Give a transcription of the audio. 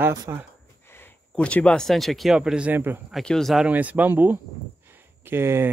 Curti bastante aqui, ó, por exemplo, aqui usaram esse bambu, que